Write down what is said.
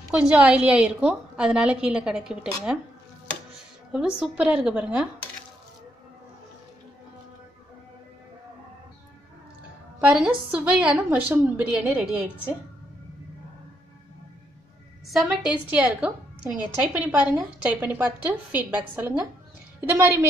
கொஞ்சம் ஆயிலியாக இருக்கும், அதனால் கீழே கலக்கி விட்டுங்க. எவ்வளோ சூப்பராக இருக்குது பாருங்கள். பாருங்கள், சுவையான மஷ்ரூம் பிரியாணி ரெடி ஆயிடுச்சு. செம்ம டேஸ்டியாக இருக்கும். நீங்கள் ட்ரை பண்ணி பாருங்கள். ட்ரை பண்ணி பார்த்துட்டு ஃபீட்பேக் சொல்லுங்கள். இது மாதிரி.